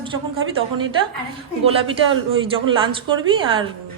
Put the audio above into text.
যখন খাবি তখন এটা, গোলাপিটা ওই যখন লাঞ্চ করবি আর।